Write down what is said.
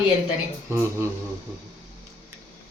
ಅಂತಾನೆ. ಹ್ಞೂ ಹ್ಞೂ ಹ್ಞೂ ಹ್ಞೂ.